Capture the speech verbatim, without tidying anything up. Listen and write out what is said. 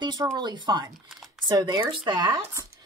These were really fun. So there's that.